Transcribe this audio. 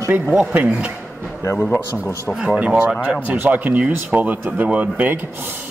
Big whopping. Yeah, we've got some good stuff going on Any more tonight, adjectives I can use for the word big?